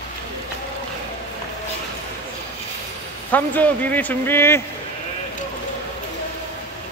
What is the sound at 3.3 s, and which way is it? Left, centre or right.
Speech, centre.